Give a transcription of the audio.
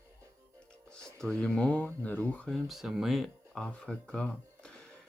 Стоїмо, не рухаємося, ми АФК.